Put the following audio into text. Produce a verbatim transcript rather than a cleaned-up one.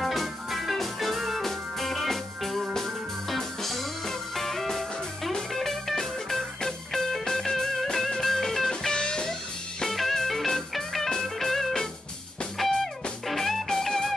(no speech)